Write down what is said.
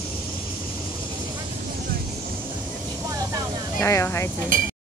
加油，孩子！